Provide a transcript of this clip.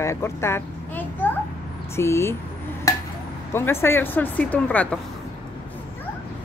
Voy a cortar. ¿Esto? Sí. Póngase ahí al solcito un rato.